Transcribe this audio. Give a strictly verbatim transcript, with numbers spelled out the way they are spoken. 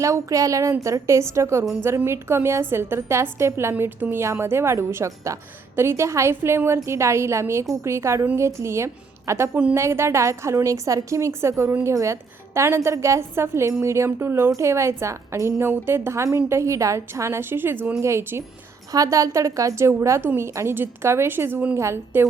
उकळी आल्यानंतर टेस्ट करून जर मीठ कमी असेल तर त्या स्टेपला मीठ तुम्ही यामध्ये वाढवू शकता. तर इथे हाय फ्लेमवरती डाळीला मी एक उकळी काढून घेतली आहे. आता पुन्हा एकदा डाळ खालून एकसारखी मिक्स करून घेऊयात. त्यानंतर गॅसचा flame medium to low ठेवायचा आणि नऊ ते दहा मिनटं ही डाळ छान अशी शिजवून घ्यायची. हा दाल तडका जेवढा तुम्ही आणि जितका वेळ शिजवून घ्याल तेवढा.